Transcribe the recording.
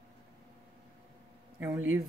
É um livro.